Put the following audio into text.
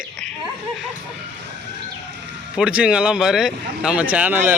பிடிச்சிங்கெல்லாம் பாரு நம்ம சேனல்.